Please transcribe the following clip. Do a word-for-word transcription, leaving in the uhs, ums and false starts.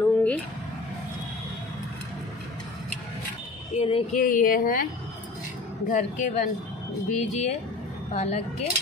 लूँगी। ये देखिए, ये है घर के बन बीज, ये पालक के।